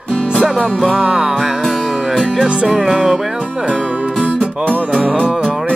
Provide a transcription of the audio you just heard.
そのまま Get so low. ほどほど。